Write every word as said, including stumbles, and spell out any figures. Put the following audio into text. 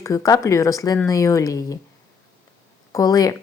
Каплею рослинної олії. Коли